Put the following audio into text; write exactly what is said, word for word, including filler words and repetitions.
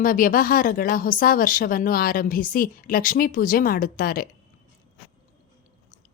ವ್ಯವಹಾರಗಳ ಹೊಸ ವರ್ಷವನ್ನು ಆರಂಭಿಸಿ ಲಕ್ಷ್ಮೀ ಪೂಜೆ ಮಾಡುತ್ತಾರೆ.